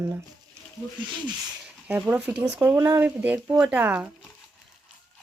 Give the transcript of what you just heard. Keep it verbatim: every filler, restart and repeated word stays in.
না। হ্যাঁ, পুরো ফিটিংস করবো না, আমি দেখবো ওটা।